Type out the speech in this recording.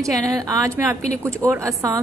Channel. आज मैं आपके लिए कुछ और आसान।